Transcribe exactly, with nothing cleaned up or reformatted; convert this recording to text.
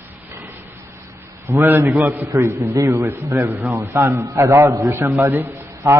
I'm willing to go up the creek and deal with whatever's wrong. If I'm at odds with somebody, I